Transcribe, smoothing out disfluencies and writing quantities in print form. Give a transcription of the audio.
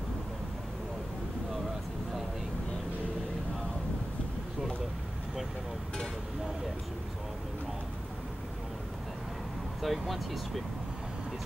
Oh, right, so you think, yeah. Sort of when I wanted to know the suicide. So once you strip this